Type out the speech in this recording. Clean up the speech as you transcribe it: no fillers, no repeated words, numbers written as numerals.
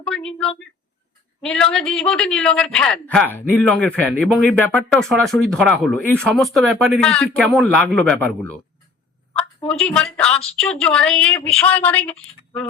নীল রঙের জিনিস বলতে নীল রঙের ফ্যান। হ্যাঁ, নীল রঙের ফ্যান, এবং এই ব্যাপারটাও সরাসরি ধরা হলো। এই সমস্ত ব্যাপারের ইতি কেমন লাগলো ব্যাপারগুলো? বলছি মানে আশ্চর্য, মানে এই বিষয় মানে।